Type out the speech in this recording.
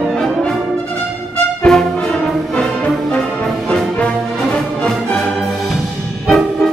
(no speech)